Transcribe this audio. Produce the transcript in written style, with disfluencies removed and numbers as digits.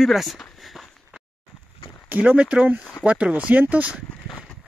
Vibras. Kilómetro 4200.